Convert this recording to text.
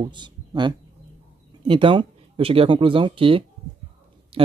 Volts, né? Então, eu cheguei à conclusão que